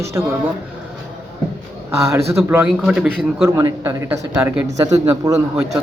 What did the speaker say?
চেষ্টা করবো। আর যেহেতু ব্লগিং খুব একটা বেশি দিন করবো, মানে টার্গেট আছে, টার্গেট যতদিন না পূরণ হয়।